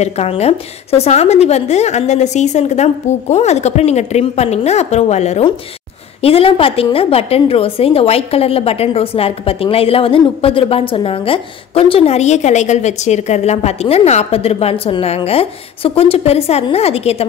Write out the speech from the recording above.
இருக்காங்க. ஸோ சாமந்தி வந்து அந்தந்த சீசனுக்கு தான் பூக்கும். அதுக்கப்புறம் நீங்கள் ட்ரிம் பண்ணிங்கன்னா அப்புறம் வளரும். இதெல்லாம் பார்த்தீங்கன்னா பட்டன் ரோஸு. இந்த ஒயிட் கலரில் பட்டன் ரோஸ்லாம் இருக்குது பார்த்தீங்களா. இதெல்லாம் வந்து 30 ரூபான்னு சொன்னாங்க. கொஞ்சம் நிறைய கிளைகள் வச்சு இருக்கிறதுலாம் பார்த்தீங்கன்னா 40 ரூபான்னு சொன்னாங்க. ஸோ கொஞ்சம் பெருசாக இருந்தால் அதுக்கேற்ற